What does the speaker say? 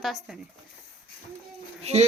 असते. हे.